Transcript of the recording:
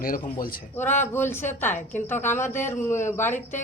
এরকম বলছে। ওরা বলছে তাই, কিন্তু আমাদের বাড়িতে।